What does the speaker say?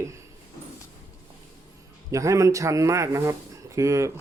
อย่าให้มันชันมากนะครับ คือ